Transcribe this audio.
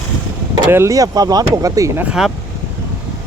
เดินเรียบความร้อนปกตินะครับ